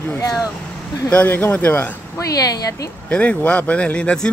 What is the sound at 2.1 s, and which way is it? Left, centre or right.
Speech, left.